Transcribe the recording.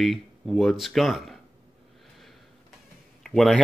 Woods gun. When I